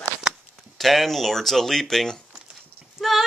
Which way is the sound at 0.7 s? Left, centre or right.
Centre.